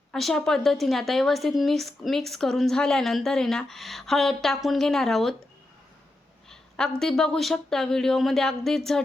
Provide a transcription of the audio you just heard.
अशा पद्धतीने आता व्यवस्थित मिक्स करून झाल्यानंतर आहे ना हळद टाकून घेणार आहोत. अगदी बघू शकता व्हिडिओमध्ये अगदी.